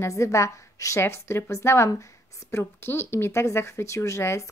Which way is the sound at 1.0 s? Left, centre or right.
Left.